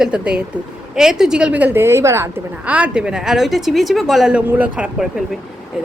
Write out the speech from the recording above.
তো দে তুই, এ তুই জিগল বিগল দে, এইবার আর দেবে না, আর দেবে না। আর ওইটা চিবিয়ে চিবিয়ে গলার লোমগুলো খারাপ করে ফেলবে।